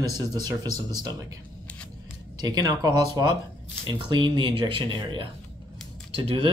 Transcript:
This is the surface of the stomach. Take an alcohol swab and clean the injection area. To do this,